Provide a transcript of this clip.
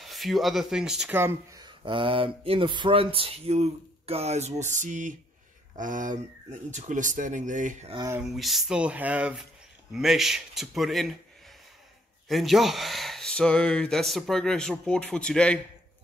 A few other things to come. In the front, you guys will see the intercooler standing there. We still have mesh to put in. And yeah, so that's the progress report for today.